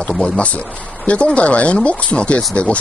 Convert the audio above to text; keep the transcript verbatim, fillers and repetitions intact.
と思います。で、今回は N-ボックスのケースでご